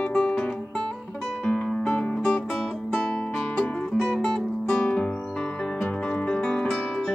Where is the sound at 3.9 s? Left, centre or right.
Centre.